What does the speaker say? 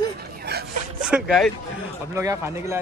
Guys, हम लोग यहाँ खाने के लिए।